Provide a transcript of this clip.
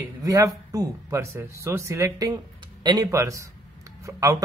We have two purses, so selecting any purse out.